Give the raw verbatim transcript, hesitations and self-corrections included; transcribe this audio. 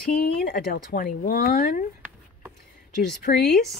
Adele twenty-one, Judas Priest.